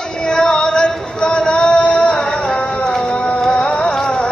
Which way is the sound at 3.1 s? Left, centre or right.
Left.